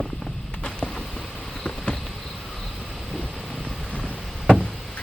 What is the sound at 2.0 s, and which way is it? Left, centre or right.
Insect, centre.